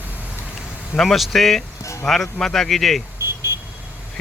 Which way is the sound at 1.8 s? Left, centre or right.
Left.